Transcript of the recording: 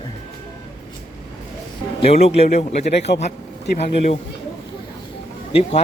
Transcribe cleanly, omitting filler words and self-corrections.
เร็วลูกเร็วเร็วเราจะได้เข้าพักที่พักเร็วๆรีบคว้า